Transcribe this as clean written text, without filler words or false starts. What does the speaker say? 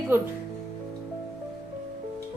Good.